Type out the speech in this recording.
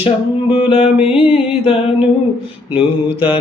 శంబుల మీదను నూతన.